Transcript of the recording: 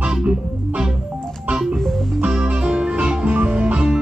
(no speech)